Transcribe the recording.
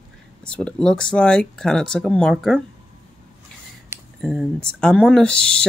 That's what it looks like. Kind of looks like a marker. And I'm going to